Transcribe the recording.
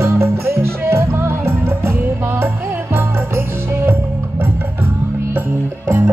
Krishna.